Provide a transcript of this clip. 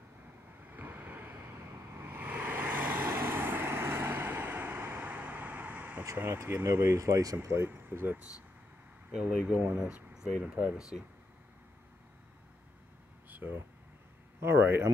I try not to get nobody's license plate because that's illegal and that's invading privacy. So, all right, I'm